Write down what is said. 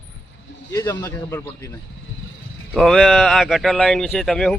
એ જ અમને કંઈ ખબર પડતી નહીં. તો હવે આ ગટર લાઈન વિશે તમે શું